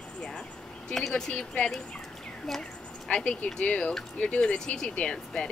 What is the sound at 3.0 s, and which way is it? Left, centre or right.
Speech, centre.